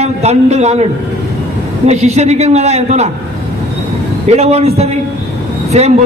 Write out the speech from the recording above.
దండుగా అన్నాడు. ఇంకా శిష్యరికం కదా ఎంతనా ఏడ పోనిస్తుంది? సేమ్.